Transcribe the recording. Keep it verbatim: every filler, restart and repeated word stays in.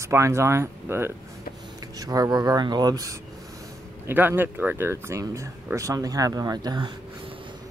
Spines on it, but should probably wear garden gloves. It got nipped right there, it seemed. Or something happened right there.